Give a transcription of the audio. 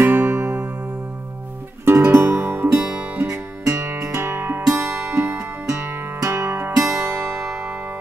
(no speech)